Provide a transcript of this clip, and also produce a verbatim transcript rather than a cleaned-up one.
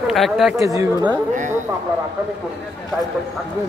একটা এক কেজি হইব না?